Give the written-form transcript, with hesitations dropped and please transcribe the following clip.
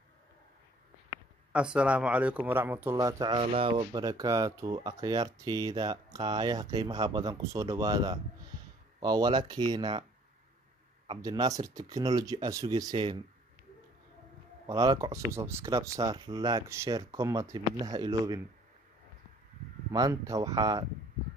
Asalaamu calaykum waraxmatullahi tacaala wabarakaatu. Akhyaarteyda qaayaha qiimaha badan, kusoo dhawaada. Waa walaalkiina Cabdinaasir Technology aa sugayseen. Walaalka cusub, subscribe saar, like, share, comment, midnaha iloobin. Maanta waxaa.